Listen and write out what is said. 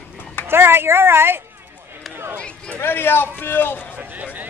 It's all right. You're all right. Ready, outfield.